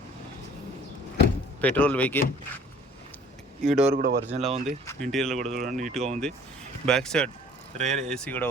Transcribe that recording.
Petrol vehicle. ఈ door కూడా ఒరిజినల్గా ఉంది. ఇంటీరియర్ కూడా చూడండి, నీట్గా ఉంది. Back side rare AC కూడా.